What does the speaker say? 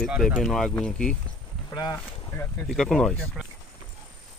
Bebendo uma aguinha aqui. Fica com nós.